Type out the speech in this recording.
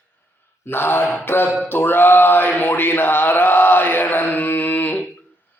நாற்றத்துழாய் முடி நாராயணன்.